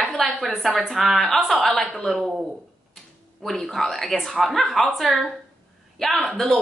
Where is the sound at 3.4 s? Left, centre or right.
Centre.